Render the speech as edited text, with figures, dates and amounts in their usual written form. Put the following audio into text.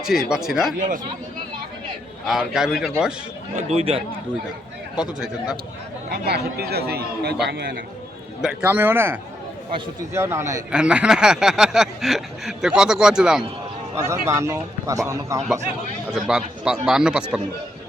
পাচ্ছি না। আর গাভিটার বয়স? দুই দাঁত। দুই দাঁত। কত চাইছেন দাম? আমি 62 আছি, কামে না। কামেও না? 65 যাও না নাই। না না, তো কত কত দাম? 50, 52, 55 কাম। আচ্ছা, 52, 55।